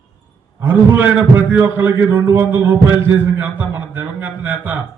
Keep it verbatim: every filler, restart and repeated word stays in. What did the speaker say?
అర్హులైన ప్రతి ఒక్కరికి రెండు వందల రూపాయలు చేసిన ఘనత మన దివంగత నేత.